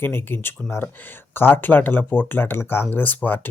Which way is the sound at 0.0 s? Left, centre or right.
Left.